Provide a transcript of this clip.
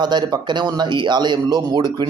రహదారి పక్కనే ఉన్న ఈ ఆలయంలో 3